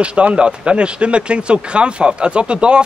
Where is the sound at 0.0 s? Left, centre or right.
Right.